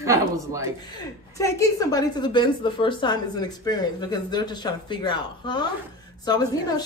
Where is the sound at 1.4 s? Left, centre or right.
Centre.